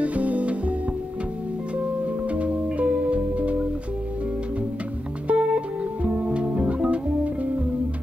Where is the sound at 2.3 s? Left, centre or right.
Right.